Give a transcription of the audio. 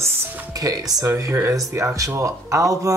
Okay, so here is the actual album.